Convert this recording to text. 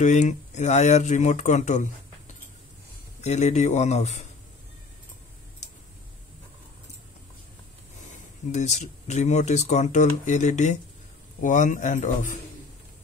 Doing IR remote control, LED on off. This remote is control LED on and off.